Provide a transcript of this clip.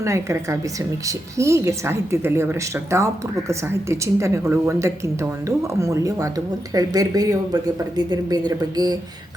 ನಾಯಕರ ಕಾವ್ಯ ಸಮೀಕ್ಷೆ. ಹೀಗೆ ಸಾಹಿತ್ಯದಲ್ಲಿ ಅವರ ಶ್ರದ್ಧಾಪೂರ್ವಕ ಸಾಹಿತ್ಯ ಚಿಂತನೆಗಳು ಒಂದಕ್ಕಿಂತ ಒಂದು ಅಮೂಲ್ಯವಾದವು ಅಂತ ಹೇಳಿ ಬೇರೆ ಬೇರೆಯವ್ರ ಬಗ್ಗೆ ಬರೆದಿದ್ದಾರೆ, ಬೇಂದ್ರೆ ಬಗ್ಗೆ.